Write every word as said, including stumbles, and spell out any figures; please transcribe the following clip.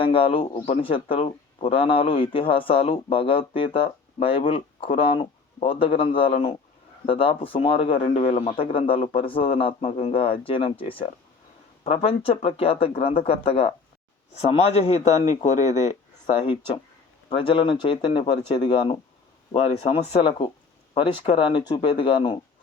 వేదాంగాలు, ఉపనిషత్తులు, పురాణాలు, ఇతిహాసాలు, భగవద్గీత, బైబిల్, ఖురాను, బౌద్ధ గ్రంథాలను దాదాపు సుమారుగా రెండు వేల మత గ్రంథాలు పరిశోధనాత్మకంగా అధ్యయనం చేశారు. ప్రపంచ ప్రఖ్యాత గ్రంథకర్తగా సమాజ హితాన్ని కోరేదే సాహిత్యం. ప్రజలను చైతన్యపరిచేదిగాను, వారి సమస్యలకు పరిష్కారాన్ని చూపేదిగాను.